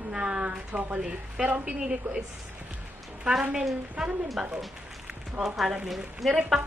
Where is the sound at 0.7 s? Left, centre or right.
Right.